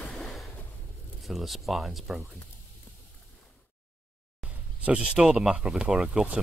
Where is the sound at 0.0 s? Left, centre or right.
Centre.